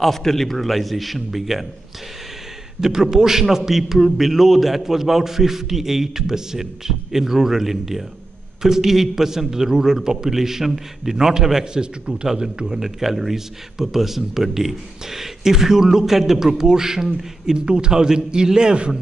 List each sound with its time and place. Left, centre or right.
0.0 s a man's voice: centre
2.8 s a man's voice: centre
11.6 s a man's voice: right
12.8 s a man's voice: centre; by 18.9 s right